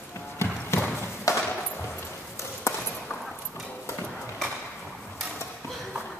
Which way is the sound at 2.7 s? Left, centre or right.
Left.